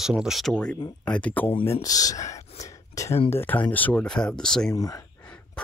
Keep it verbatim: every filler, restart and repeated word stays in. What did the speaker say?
That's another story. I think all mints tend to kind of sort of have the same.